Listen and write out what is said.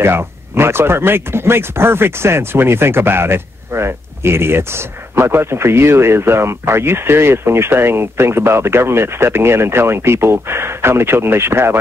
Go. Makes perfect sense when you think about it. Right. Idiots. My question for you is, are you serious when you're saying things about the government stepping in and telling people how many children they should have?